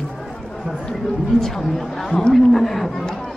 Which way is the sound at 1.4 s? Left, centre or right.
Centre.